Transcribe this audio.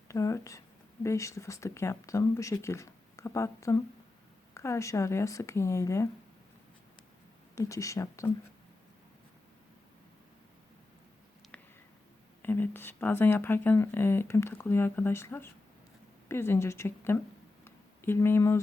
4, 5'li fıstık yaptım. Bu şekil kapattım. Karşı araya sık iğne ile geçiş yaptım. Evet, bazen yaparken ipim takılıyor arkadaşlar. Bir zincir çektim. İlmeğimi